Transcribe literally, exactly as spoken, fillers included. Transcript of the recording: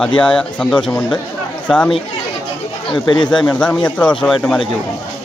അതിയായ സന്തോഷമുണ്ട്. സ്വാമി പെരിയസ്വാമിയാണ്. സ്വാമി എത്ര വർഷമായിട്ട് മലയ്ക്ക് പോകുന്നു?